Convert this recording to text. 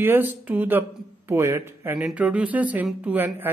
To the poet and introduces him to an